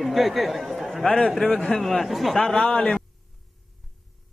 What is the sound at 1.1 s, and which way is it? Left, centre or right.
Speech, left.